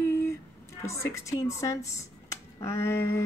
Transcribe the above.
For 16 cents. I